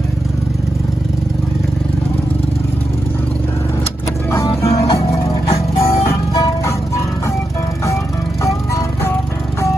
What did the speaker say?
(no speech)